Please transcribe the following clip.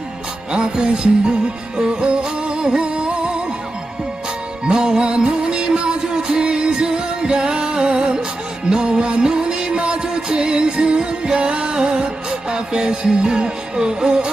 I fancy you. Oh. 너와 눈이 마주친 순간, 너와 눈이 마주친 순간, I fancy you.